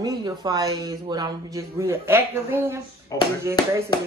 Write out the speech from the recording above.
Media far as what I'm just real active in. Okay. It's just basically.